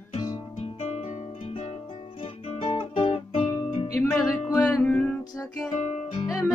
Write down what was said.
Y me doy cuenta que